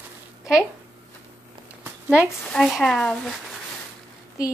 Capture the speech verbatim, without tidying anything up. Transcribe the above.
Okay. Next, I have the